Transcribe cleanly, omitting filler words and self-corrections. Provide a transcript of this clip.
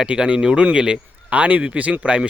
ठिकाणी निवडून गेले आणि VP Singh prime.